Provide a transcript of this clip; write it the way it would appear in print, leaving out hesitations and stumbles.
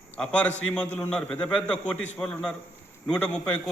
అపార శ్రీమంతులు ఉన్నారు, పెద్ద పెద్ద కోటీశ్వరులు ఉన్నారు. 130.